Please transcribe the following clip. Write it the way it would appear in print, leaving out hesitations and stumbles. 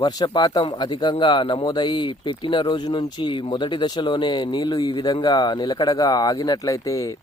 వర్షపాతం అధికంగా నమోదయి పెట్టిన రోజు నుంచి మొదటి దశలోనే నీళ్లు ఈ విధంగా నిలకడగా ఆగినట్లయితే.